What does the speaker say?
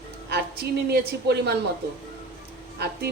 আর চিনি নিয়েছি পরিমাণ মতো। আর 3